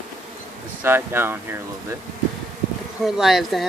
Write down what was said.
This side down here a little bit. The poor lives I